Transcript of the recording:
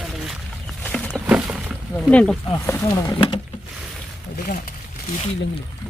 ഇതുണ്ടോ? ആ, നമ്മുടെ എടുക്കണം, തീറ്റിയില്ലെങ്കിൽ.